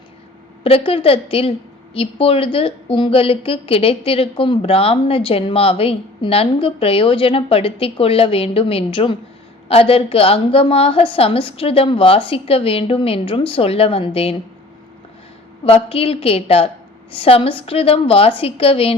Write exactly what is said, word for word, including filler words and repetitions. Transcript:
பிரகிருதத்தில் இப்பொழுது உங்களுக்குக் கிடைத்திருக்கும் பிராமண ஜன்மாவை நன்கு பிரயோஜனப்படுத்திக் கொள்ள வேண்டுமென்றும் அதற்கு அங்கமாக சமஸ்கிருதம் வாசிக்க வேண்டும் என்றும் சொல்ல வந்தேன். வக்கீல் கேட்டார், சமஸ்கிருதம் வாசிக்க.